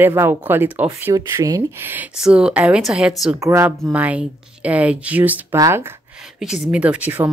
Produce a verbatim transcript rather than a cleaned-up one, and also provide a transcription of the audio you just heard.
Whatever we call it, or filtering. So I went ahead to grab my uh, juice bag, which is made of chiffon.